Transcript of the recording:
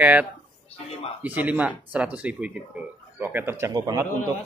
Isi 5 100.000 iki, Bro. Oke, terjangkau banget untuk.